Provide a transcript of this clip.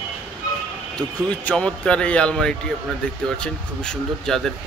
তো খুবই চমৎকার এই আলমারিটি আপনারা দেখতে পাচ্ছেন, খুবই সুন্দর। যাদের